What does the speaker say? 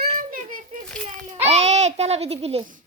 ए, त्याला बी दे पिले.